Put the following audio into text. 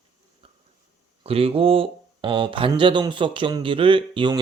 그리고 반자동 석션기를 이용해.